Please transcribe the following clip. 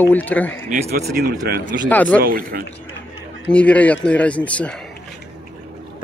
Ультра. У меня есть 21 ультра, нужен 22 ультра. Невероятная разница.